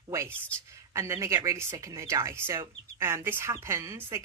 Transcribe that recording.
waste, and then they get really sick and they die. So this happens.